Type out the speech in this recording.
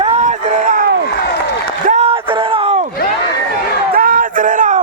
Jai Sriram, Jai Sriram, Jai Sriram.